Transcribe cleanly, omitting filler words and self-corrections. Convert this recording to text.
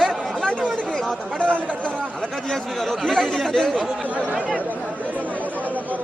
అలాంటి వాడికి కట్టడాలు కడతారా?